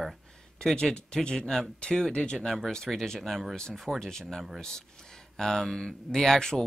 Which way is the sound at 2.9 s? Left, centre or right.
Centre.